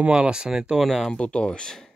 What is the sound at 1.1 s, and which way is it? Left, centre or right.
Speech, centre.